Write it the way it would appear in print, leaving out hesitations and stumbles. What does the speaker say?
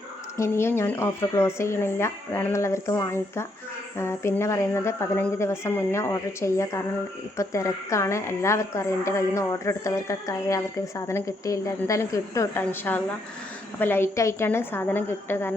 ഇനിയും ഞാൻ offer close ചെയ്യണില്ല, വേണമെന്നുള്ളവർക്ക് വാങ്ങിക്കാം. പിന്നെ പറയുന്നത് 15 ദിവസം മുന്നേ ഓർഡർ ചെയ്യുക. കാരണം ഇപ്പോൾ തിരക്കാണ്, എല്ലാവർക്കും അറിയാം. എന്റെ കയ്യിൽ നിന്ന് ഓർഡർ എടുത്തവർക്കൊക്കെ അറിയാം അവർക്ക് സാധനം കിട്ടിയില്ല. എന്തായാലും കിട്ടും കേട്ടോ ഇൻഷാ അള്ളാ. അപ്പോൾ ലൈറ്റായിട്ടാണ് സാധനം കിട്ടുക. കാരണം.